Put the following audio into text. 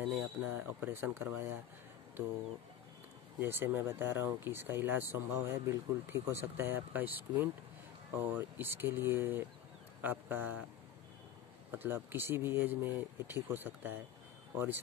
मैंने अपना ऑपरेशन करवाया। तो जैसे मैं बता रहा हूँ कि इसका इलाज संभव है, बिल्कुल ठीक हो सकता है आपका स्क्विंट। और इसके लिए आपका मतलब किसी भी एज में ये ठीक हो सकता है। और इस।